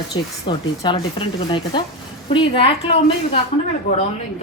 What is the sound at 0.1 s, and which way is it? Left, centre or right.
Speech, centre.